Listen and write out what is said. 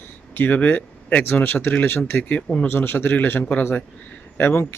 কীভাবে একজনের সাথে রিলেশন থেকে অন্যজনের সাথে রিলেশন করা যায় এবং।